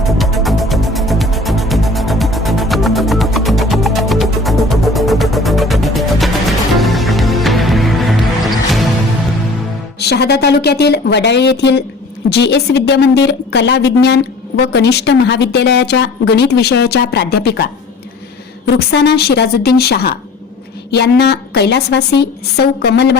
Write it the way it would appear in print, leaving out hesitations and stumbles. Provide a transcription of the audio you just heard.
शहादा तालुक्यातील वडाळी येथील GS Vidyamandir कला विज्ञान व कनिष्ठ महाविद्यालयाच्या गणित विषयाच्या प्राध्यापिका रुखसाना शिराजुद्दीन शहा यांना कैलासवासी सौ कमलबाई.